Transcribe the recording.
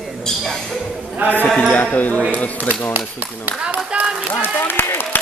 Si è pigliato lo sfregone sul ginocchio. Bravo Tommy! Tommy!